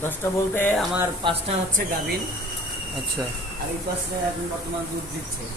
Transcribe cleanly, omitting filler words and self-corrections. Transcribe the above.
10টা বলতে আমার 5টা হচ্ছে গাভীন। আচ্ছা। আর এই 5টা এখন বর্তমান দুধ দিচ্ছে।